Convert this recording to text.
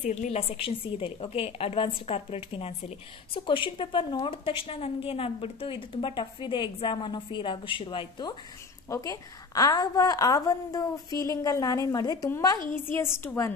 ಇರಲಿಲ್ಲ section ಸಿದಲ್ಲಿ, okay, advanced corporate ಫಿನಾನ್ಸಲ್ಲಿ. So question paper ನೋಡಿದ ತಕ್ಷಣ ನನಗೇನಾಗ್ಬಿಡ್ತು, ಇದು ತುಂಬ ಟಫ್ ಇದೆ ಎಕ್ಸಾಮ್ ಅನ್ನೋ ಫೀಲ್ ಆಗೋ ಶುರುವಾಯಿತು. ಓಕೆ, ಆ ಒಂದು ಫೀಲಿಂಗಲ್ಲಿ ನಾನೇನು ಮಾಡಿದೆ, ತುಂಬ ಈಸಿಯೆಸ್ಟ್ ಒನ್.